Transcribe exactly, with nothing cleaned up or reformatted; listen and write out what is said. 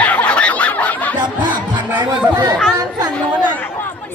จับภาพทางไหนว่าสักครู่ ทางฝั่งโน้นอ่ะ